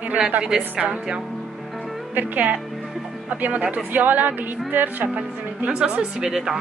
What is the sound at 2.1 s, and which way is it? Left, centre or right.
Speech, right.